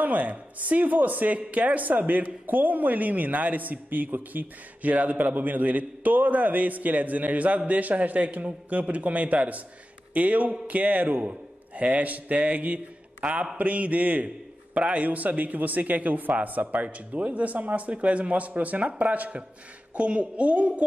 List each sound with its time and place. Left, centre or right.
0.0 s a woman's voice: right